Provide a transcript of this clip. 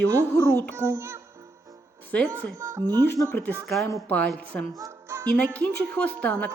Грудку. Все це ніжно притискаємо пальцем. І на кінчик хвоста.